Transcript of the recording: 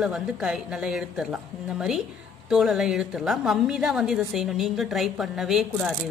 வந்து நல்லா எடுத்துடலாம். இந்த மாதிரி தோலெல்லாம் எடுத்துடலாம். மம்மி தான் வந்து இதை செய்யணும், நீங்களும் ட்ரை பண்ணவே கூடாது.